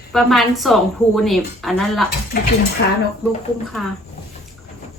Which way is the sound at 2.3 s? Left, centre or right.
Left.